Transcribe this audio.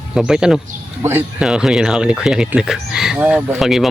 Mabait ano? Bait. Oo, yun ako ni Kuya ang itlog. Ah, bait. Pag iba.